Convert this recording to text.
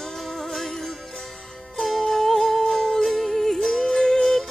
Holy.